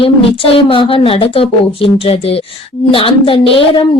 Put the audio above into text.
நிச்சயமாக நடக்க போகின்றது. அந்த நேரம்.